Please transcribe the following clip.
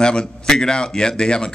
Haven't figured out yet. They haven't.